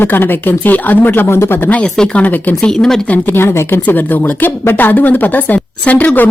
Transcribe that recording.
Vacancy, அது மட்டும் இல்லாம வந்து பார்த்தோம்னா எஸ்ஐக்கான வேகன்சி, இந்த மாதிரி தனித்தனியான வேகன்சி வருது உங்களுக்கு. பட் அது வந்து பார்த்தா சென்ட்ரல்.